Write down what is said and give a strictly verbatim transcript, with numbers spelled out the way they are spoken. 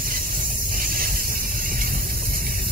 (no speech)